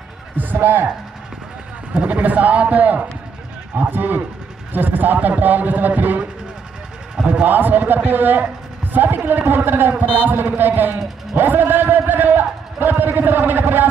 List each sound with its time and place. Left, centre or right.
0.6 s speech: right
2.0 s a man's voice: right
3.7 s a man's voice: right
7.4 s a man's voice: right
11.3 s a sound: right